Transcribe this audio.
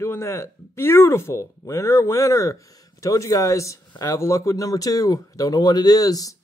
Doing that. Beautiful. Winner, winner. I told you guys, I have luck with number 2. Don't know what it is.